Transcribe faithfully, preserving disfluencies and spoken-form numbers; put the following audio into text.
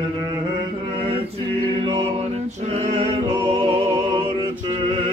Drepților celor ce